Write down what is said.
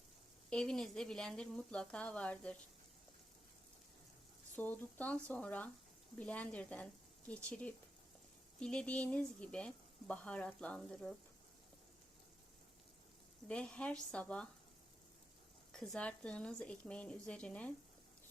Evinizde blender mutlaka vardır. Soğuduktan sonra blenderden geçirip dilediğiniz gibi baharatlandırıp ve her sabah kızarttığınız ekmeğin üzerine.